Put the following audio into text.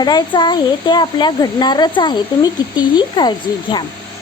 घडायचं आहे ते आपल्या घडणारच आहे, तुम्ही कितीही काळजी घ्या.